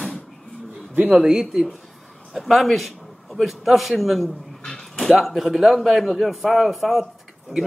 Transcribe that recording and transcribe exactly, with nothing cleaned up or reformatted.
בינה לעתים, האט ממש, אבער תשמ"ד, איך האב געלערנט ביי אים נאך געווען פאר פאר.